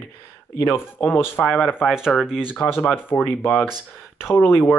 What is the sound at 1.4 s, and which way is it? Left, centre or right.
Speech, centre.